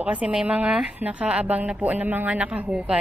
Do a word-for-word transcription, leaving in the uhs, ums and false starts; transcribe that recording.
Kasi may mga nakaabang na po na mga nakahukay.